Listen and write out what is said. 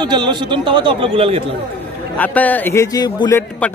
जल्लोष होतो आणि तेव्हा तो आपला गुलाल घेतला जातो. आता हे जे बुलेट.